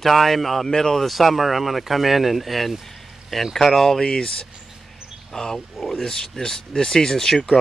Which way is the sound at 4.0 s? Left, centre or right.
Centre.